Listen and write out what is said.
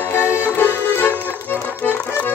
(no speech)